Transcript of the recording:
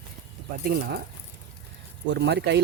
பார்த்தீங்கன்னா ஒரு மாதிரி கையில்.